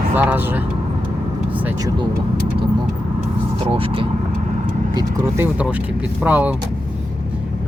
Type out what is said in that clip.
Зараз же все чудово, тому трошки підкрутив, трошки підправив.